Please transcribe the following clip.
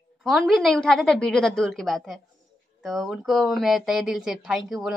Phone भी नहीं उठाते थे, वीडियो तो दूर की बात है। तो उनको मैं तहे दिल से thank you बोलना।